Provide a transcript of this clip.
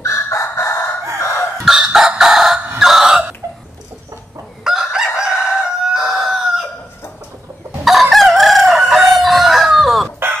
(no speech)